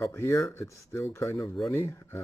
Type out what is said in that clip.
Up here, it's still kind of runny.